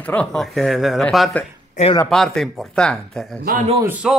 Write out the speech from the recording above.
Perché è una parte importante. Ma non solo.